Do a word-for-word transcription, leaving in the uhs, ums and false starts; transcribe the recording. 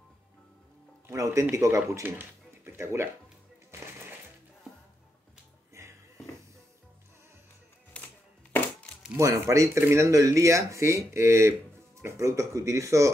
Un auténtico capuchino. Espectacular. Bueno, para ir terminando el día, ¿sí? Eh, los productos que utilizo.